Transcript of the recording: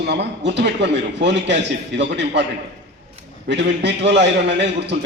గుర్తుపెట్టుకోండి మీరు, folic acid ఇది ఒకటి important. Vitamin B12, iron అనేది గుర్తుంటాయి.